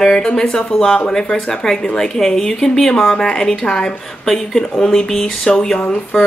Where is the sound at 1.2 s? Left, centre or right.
Left.